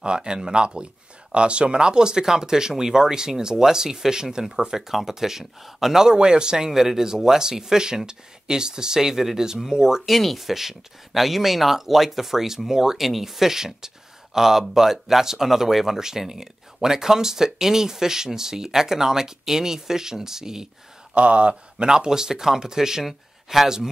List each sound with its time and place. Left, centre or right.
0.0 s speech: right
6.1 s speech: right
10.0 s speech: centre
21.1 s speech: right; by 23.0 s centre
23.0 s speech: centre